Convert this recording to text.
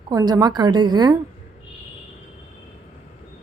கொஞ்சமாக கடுகு.